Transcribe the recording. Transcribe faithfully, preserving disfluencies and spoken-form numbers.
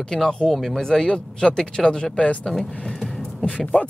Aqui na home, mas aí eu já tenho que tirar do G P S também. Enfim, pode.